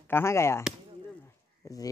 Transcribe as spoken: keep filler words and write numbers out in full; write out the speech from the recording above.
कहाँ गया?